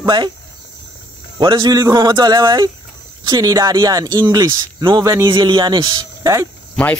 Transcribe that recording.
Boy? What is really going on, boy? Trinidadian English, no Venezuelanish, right? My